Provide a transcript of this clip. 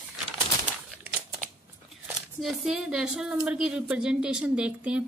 जैसे rational number की representation देखते हैं।